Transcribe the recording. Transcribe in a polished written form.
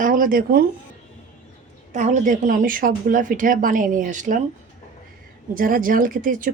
তাহলে দেখুন আমি সবগুলা পিঠা বানিয়ে নিয়ে আসলাম। যারা জাল খেতে ইচ্ছুক।